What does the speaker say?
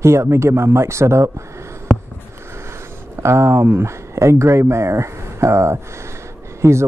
He helped me get my mic set up. And Greymare. He's the